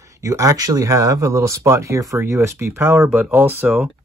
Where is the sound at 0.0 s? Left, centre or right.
Right.